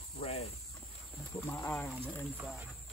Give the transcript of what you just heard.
Red. I put my eye on the inside.